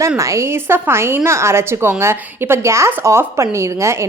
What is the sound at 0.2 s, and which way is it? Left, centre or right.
A woman's voice, right.